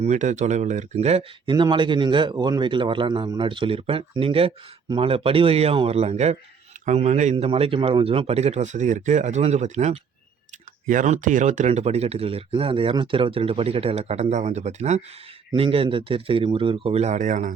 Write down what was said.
Metre தொலைவில் இருக்குங்க. இந்த மலைக்கு நீங்கள் ஓன் வெஹிக்கிளில் வரலாம்னு நான் முன்னாடி சொல்லியிருப்பேன். நீங்கள் மலை படி வழியாகவும் வரலாங்க. ஆமாங்க, இந்த மலைக்கு மேலே வந்து படிக்கட்டு வசதி இருக்குது. அது வந்து பார்த்திங்கன்னா 222 படிக்கட்டுகள் இருக்குங்க. அந்த 222 படிக்கட்டுகளை கடந்தால் வந்து பார்த்திங்கன்னா நீங்கள் இந்த தீர்த்தகிரி முருகர் கோவிலை அடையலாம்.